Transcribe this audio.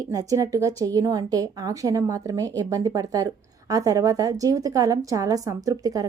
నచ్చినట్టుగా చెయ్యను అంటే ఆ క్షణం మాత్రమే ఇబ్బంది పడతారు. ఆ తర్వాత జీవితకాలం చాలా సంతృప్తికరంగా.